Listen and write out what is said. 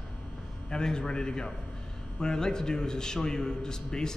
Everything's ready to go. What I'd like to do is just show you just basic.